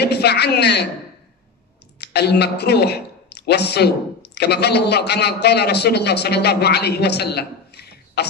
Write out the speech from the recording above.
Yadfa'anna al-makruh was-su. Kama qala Rasulullah sallallahu alaihi wasallam.